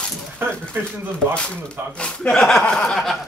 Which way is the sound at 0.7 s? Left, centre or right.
Right.